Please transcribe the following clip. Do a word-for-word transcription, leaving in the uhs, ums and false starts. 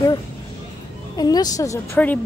And this is a pretty